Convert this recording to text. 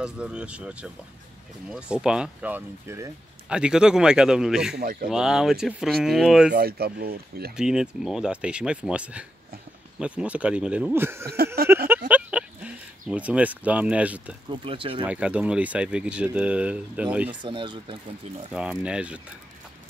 Îți dăruiesc și eu ceva frumos. Opa! Ca amintire. Adică tot cu Maica Domnului. Tot cu Maica Domnului. Mamă, ce frumos! Știind că ai tablouri cu ea. Bine, mă, dar asta e și mai frumoasă. Mai frumoasă ca mele, nu? Mulțumesc, Doamne ajută! Cu plăcere. Maica Domnului să aibă grijă de noi. Doamne să ne ajute în continuare. Doamne ajută!